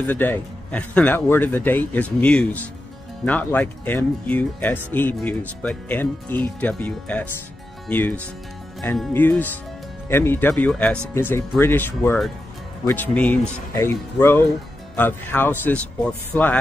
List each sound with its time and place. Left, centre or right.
0.0 s speech: centre
8.8 s speech: centre